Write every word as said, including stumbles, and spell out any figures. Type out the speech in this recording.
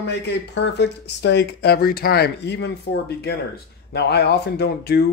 Make a perfect steak every time, even for beginners. Now, I often don't do